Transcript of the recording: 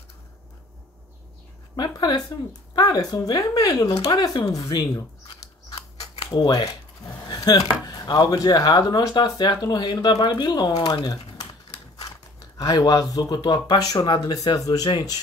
Mas parece um vermelho, não parece um vinho. Ué. Algo de errado não está certo no reino da Barbilônia. Ai, o azul, que eu tô apaixonado nesse azul, gente.